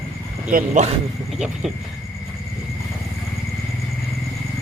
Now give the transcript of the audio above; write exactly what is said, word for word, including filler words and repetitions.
Ket ba?